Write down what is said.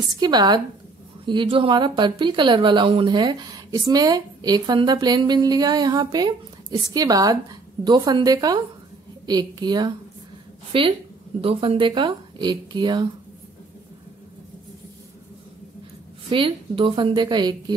इसके बाद ये जो हमारा पर्पल कलर वाला ऊन है, इसमें एक फंदा प्लेन बिन लिया यहाँ पे। इसके बाद दो फंदे का एक किया, फिर दो फंदे का एक किया, फिर दो फंदे का एक किया।